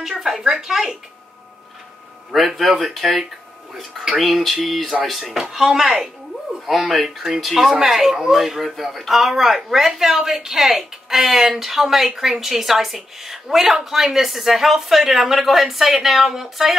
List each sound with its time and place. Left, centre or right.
0.2 s a woman's voice: centre
2.3 s a woman's voice: centre